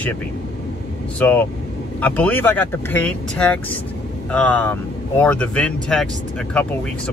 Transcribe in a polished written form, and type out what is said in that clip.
Shipping. So I believe I got the paint text or the VIN text a couple weeks.